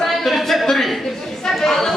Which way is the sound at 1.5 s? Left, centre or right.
Centre.